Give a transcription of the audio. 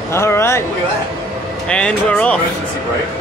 All right. Look at that. And we're off. Emergency brake.